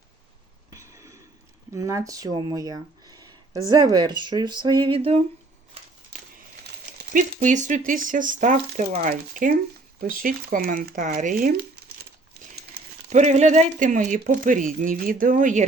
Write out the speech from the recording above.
На цьому я завершую своє відео. Підписуйтеся, ставте лайки, пишіть коментарі. Переглядайте мої попередні відео. Є.